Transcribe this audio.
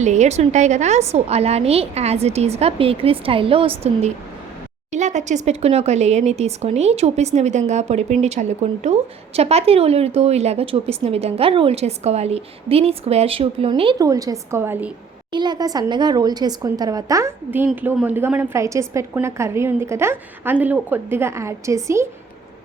Layers ఉంటాయి కదా, so అలానే యాజ్ it ఈజ్గా bakery స్టైల్లో వస్తుంది. ఇలా కట్ చేసి పెట్టుకున్న ఒక లేయర్ని తీసుకొని చూపిస్తున్న విధంగా పొడిపిండి చల్లుకుంటూ చపాతీ రోలర్తో ఇలాగ చూపిస్తున్న విధంగా రోల్ చేసుకోవాలి. దీన్ని స్క్వేర్ షేప్లోనే రోల్ చేసుకోవాలి. ఇలాగ సన్నగా రోల్ చేసుకున్న తర్వాత దీంట్లో ముందుగా మనం ఫ్రై చేసి పెట్టుకున్న కర్రీ ఉంది కదా, అందులో కొద్దిగా యాడ్ చేసి.